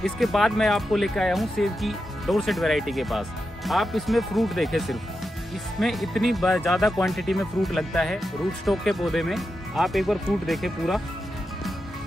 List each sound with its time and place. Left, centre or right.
0.0 s speech: centre